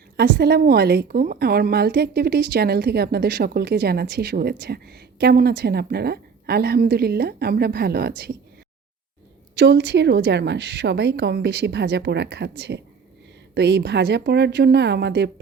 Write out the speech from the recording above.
আসসালামু আলাইকুম, আমার multi activities channel থেকে আপনাদের সকলকে জানাচ্ছি শুভেচ্ছা। কেমন আছেন আপনারা? আলহামদুলিল্লাহ, আমরা ভালো আছি। চলছে রোজার মাস, সবাই কম বেশি ভাজা পোড়া খাচ্ছে। তো এই ভাজা পোড়ার জন্য আমাদের